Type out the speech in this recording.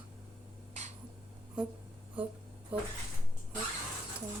Hop hop hop hop. Tamam.